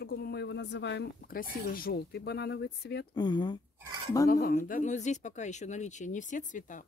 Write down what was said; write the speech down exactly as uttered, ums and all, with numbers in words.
По-другому мы его называем. Красивый желтый банановый цвет. Угу. Лаванда. Но здесь пока еще наличие не все цвета.